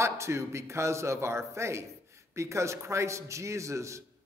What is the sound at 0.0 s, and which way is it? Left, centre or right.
A man's voice, right.